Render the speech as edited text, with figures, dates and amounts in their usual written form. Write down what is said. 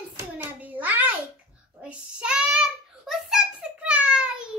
تنسونا بال like وال share وال subscribe.